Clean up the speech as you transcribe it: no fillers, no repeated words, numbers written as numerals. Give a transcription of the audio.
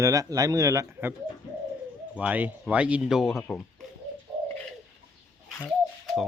แล้วละหลายมือแล้วละครับ หวายอินโดครับผม สอง